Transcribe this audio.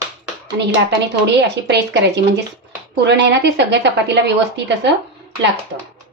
आणि हिला हाताने थोडी अशी प्रेस करायची, म्हणजे पुरण आहे ना ते सगळ्या चपातीला व्यवस्थित असं लागतं.